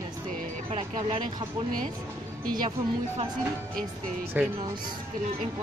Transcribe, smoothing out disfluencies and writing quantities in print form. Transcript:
Para que hablara en japonés y ya fue muy fácil que